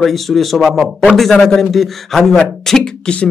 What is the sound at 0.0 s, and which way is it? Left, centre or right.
A man's voice, centre.